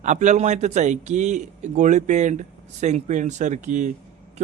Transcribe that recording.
आपल्याला माहीतच आहे की गोळीपेंड, सेंगपेंड, सरकी.